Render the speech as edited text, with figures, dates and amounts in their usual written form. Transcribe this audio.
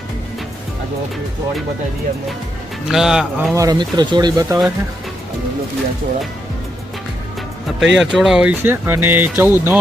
આ જો ચોળી બતાવી દઈએ અમને. ના, અમારો મિત્ર ચોળી બતાવે છે. આ લો પીળા ચોળા. આ તૈયાર ચોળા હોય છે અને એ 14 નવા.